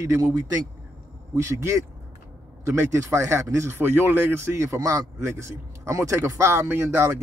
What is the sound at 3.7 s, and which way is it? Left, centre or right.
A man's voice, right.